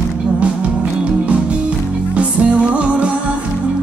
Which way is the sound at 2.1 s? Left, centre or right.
Right.